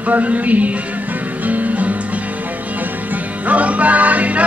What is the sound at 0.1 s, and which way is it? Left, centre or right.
Music, right.